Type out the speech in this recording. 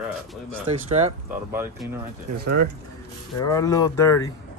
Look at that. Stay strapped. Throttle body cleaner right there. Yes, sir. They are a little dirty.